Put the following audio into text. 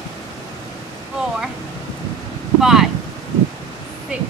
4, 5, 6.